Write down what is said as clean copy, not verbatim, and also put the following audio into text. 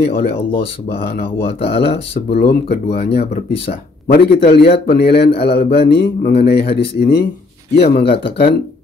Oleh Allah Subhanahu wa taala sebelum keduanya berpisah. Mari kita lihat penilaian Al-Albani mengenai hadis ini. Ia mengatakan,